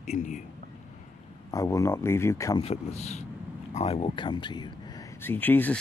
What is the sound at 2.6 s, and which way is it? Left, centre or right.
Speech, left.